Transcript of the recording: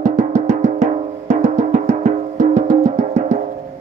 (no speech)